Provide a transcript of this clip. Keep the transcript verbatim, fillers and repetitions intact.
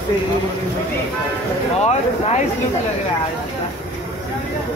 बहुत nice look लग रहा है आज।